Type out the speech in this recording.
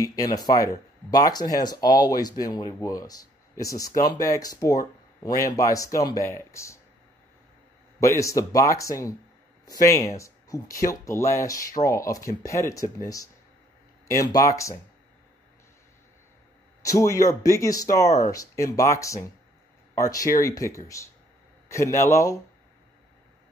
In a fighter. Boxing has always been what it was. It's a scumbag sport ran by scumbags. But it's the boxing fans who killed the last straw of competitiveness in boxing. Two of your biggest stars in boxing are cherry pickers. Canelo.